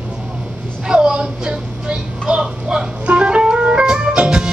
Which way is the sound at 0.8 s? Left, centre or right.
Centre.